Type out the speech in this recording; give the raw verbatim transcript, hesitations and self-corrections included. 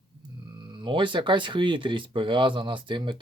Ось якась хитрість пов'язана з тими.